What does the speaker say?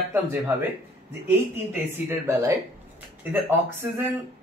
রাখতাম যেভাবে, যে এই তিনটে অ্যাসিডের বেলায় এদের অক্সিজেন।